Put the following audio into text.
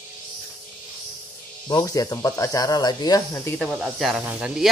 Bagus ya tempat acara lah itu ya. Nanti kita buat acara sana, Sandi ya.